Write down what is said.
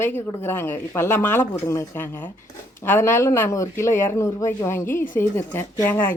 ரூபாய்க்கு கொடுக்குறாங்க. இப்போல்லாம் மாலை போட்டுக்கின்னு இருக்காங்க. அதனால் நான் ஒரு கிலோ 200 ரூபாய்க்கு வாங்கி செய்திருக்கேன். தேங்காய்.